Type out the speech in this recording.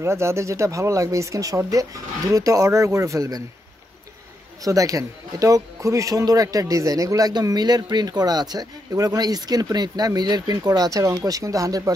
যাদের যেটা ভালো লাগবে স্ক্রিনশট দিয়ে দ্রুত অর্ডার করে ফেলবেন। সো দেখেন, এটাও খুবই সুন্দর একটা ডিজাইন। এগুলো একদম মিলের প্রিন্ট করা আছে, এগুলো কোনো স্ক্রিন প্রিন্ট না, মিলের প্রিন্ট করা আছে। রংকশ কিন্তু 100%